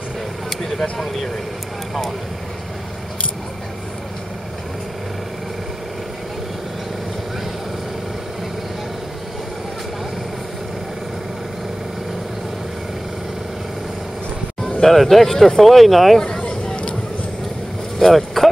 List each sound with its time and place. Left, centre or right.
14.8 s speech: centre
16.2 s a sound: left
18.0 s vehicle: centre